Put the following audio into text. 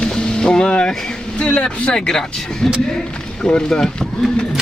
Tomek. Tyle przegrać. Kurde.